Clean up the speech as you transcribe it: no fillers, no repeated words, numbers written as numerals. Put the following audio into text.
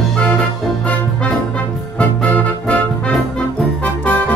(no speech)